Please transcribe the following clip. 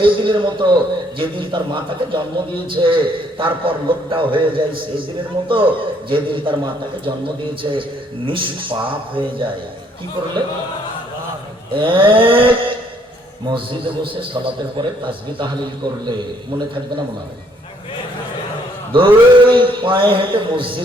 সেই দিনের মতো যেদিন তার মা তাকে জন্ম দিয়েছে। তারপর লোকটা হয়ে যায় সেই দিনের মতো যেদিন তার মা তাকে জন্ম দিয়েছে, নিষ্পাপ হয়ে যায়। কি করলে? এক, মসজিদে বসে সালাতের পরে তাসবিহ তাহলিল করলে মনে থাকবে না মনে হয়। দুই, পায়ে হেঁটে মসজিদ।